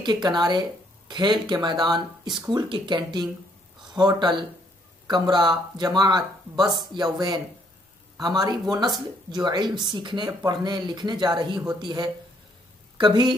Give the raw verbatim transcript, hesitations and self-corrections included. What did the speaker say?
के किनारे, खेल के मैदान, स्कूल की कैंटीन, होटल, कमरा, जमात, बस या वैन। हमारी वो नस्ल जो इल्म सीखने, पढ़ने, लिखने जा रही होती है, कभी।